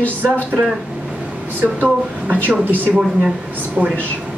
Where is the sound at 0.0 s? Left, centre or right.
Left.